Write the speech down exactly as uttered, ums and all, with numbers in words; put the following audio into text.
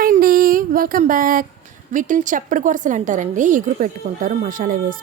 అండి, welcome back. వీటిని చప్పుడు కొరసలు అంటారండి. ఎగురు పెట్టుకుంటారు మసాలా వేసి.